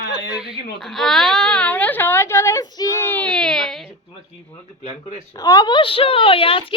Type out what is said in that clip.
এদিকে নতুন আমরা সবাই চলে এসেছি। তোমরা কি প্ল্যান করে এসেছো? অবশ্যই আজকে।